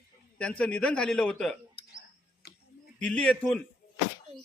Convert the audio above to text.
त्यांचं निधन झालेलं होतं. दिल्ली येथून.